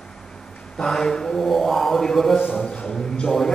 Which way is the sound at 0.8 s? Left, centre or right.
Centre.